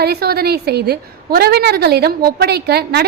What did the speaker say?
பரிசோதனை செய்து உறவினர்களிடம் ஒப்படைக்க.